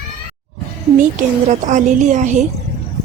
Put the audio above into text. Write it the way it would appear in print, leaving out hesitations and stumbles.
मी केंद्रात आलेली आहे.